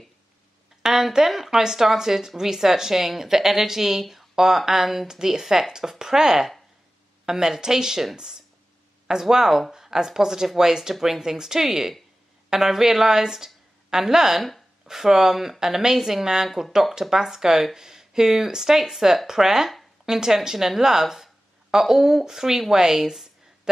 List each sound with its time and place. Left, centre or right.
0.8 s speech: centre
9.3 s speech: centre